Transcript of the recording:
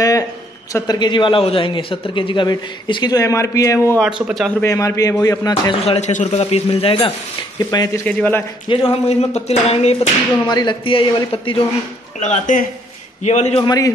70 KG वाला हो जाएंगे, 70 केजी का वेट। इसकी जो MRP है वो 850 रुपये MRP है, वही अपना 600 650 रुपये का पीस मिल जाएगा। ये 35 केजी वाला है। ये जो हम इसमें पत्ती लगाएंगे, ये पत्ती जो हमारी लगती है, ये वाली पत्ती जो हम लगाते हैं, ये वाली जो हमारी।